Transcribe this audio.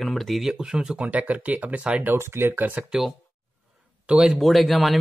Number दे दिया, उसमें मुझसे कॉन्टैक्ट करके अपने सारे डाउट्स क्लियर कर सकते हो। तो guys board exam आने